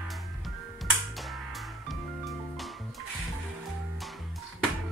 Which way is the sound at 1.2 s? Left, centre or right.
Centre.